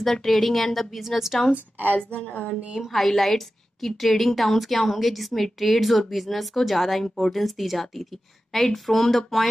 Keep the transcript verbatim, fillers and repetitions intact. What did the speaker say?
The trading and the business towns, as the name highlights कि trading towns क्या होंगे जिसमें ट्रेड्स और बिजनेस को ज़्यादा इंपॉर्टेंस दी जाती थी, right. From the point.